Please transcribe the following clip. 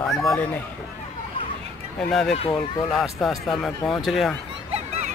آن والے نیں۔ ایہناں دے کول کول آہستہ آہستہ میں پہنچ رہیا۔